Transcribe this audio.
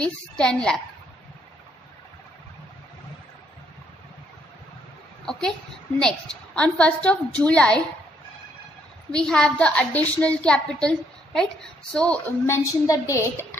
10 lakh. Okay, next, on 1st of July we have the additional capital, right? So mention the date.